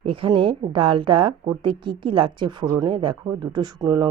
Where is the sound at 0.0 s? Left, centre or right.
Right.